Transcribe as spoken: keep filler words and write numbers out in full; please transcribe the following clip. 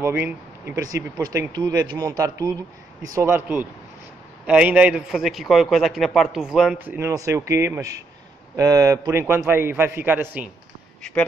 Bobine. Em princípio depois tenho tudo, é desmontar tudo e soldar tudo. Ainda hei de fazer aqui qualquer coisa aqui na parte do volante, ainda não sei o quê, mas uh, por enquanto vai, vai ficar assim. Espero.